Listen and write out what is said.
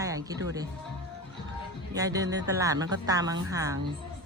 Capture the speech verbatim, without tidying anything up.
อ่ะคิดดูดิ ยายเดินในตลาดมันก็ตามห่างๆ